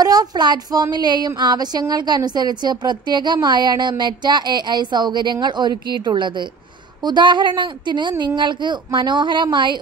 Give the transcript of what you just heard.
ഓരോ പ്ലാറ്റ്ഫോമിലെയും ആവശ്യങ്ങൾക്കനുസരിച്ച് പ്രത്യേകമായാണ് Meta AI സൗകര്യങ്ങൾ ഒരുക്കിയിട്ടുള്ളത്. ഉദാഹരണത്തിന്, നിങ്ങൾക്ക് മനോഹരമായി.